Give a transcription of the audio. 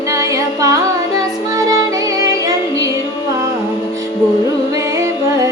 ನಿನ್ನಯ ಪಾದ ಸ್ಮರಣೆಯಲ್ಲಿರುವಾಗ ಗುರುವೇ.